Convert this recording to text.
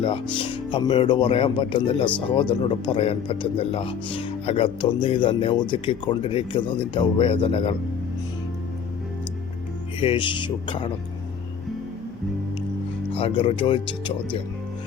അമ്മയോട് പറയാൻ പറ്റുന്നില്ല, സഹോദരനോട് പറയാൻ പറ്റുന്നില്ല. അകത്തൊന്നീ തന്നെ ഒതുക്കിക്കൊണ്ടിരിക്കുന്ന നിന്റെ വേദനകൾ യേശു കാണുന്നു. ഹാഗർ ചോദിച്ച ചോദ്യം.